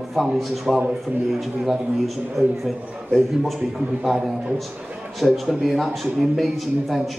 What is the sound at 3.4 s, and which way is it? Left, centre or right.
A man's voice, centre.